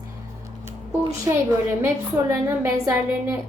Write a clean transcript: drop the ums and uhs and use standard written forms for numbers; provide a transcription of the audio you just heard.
Bu şey böyle MEB sorularının benzerlerini.